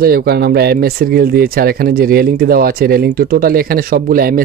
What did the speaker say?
যাই হোক, কারণ আমরা MS এর গ্রিল দিয়েছি। আর এখানে যে রেলিংটি দেওয়া আছে, রেলিংটি টোটালি এখানে সবগুলো MS।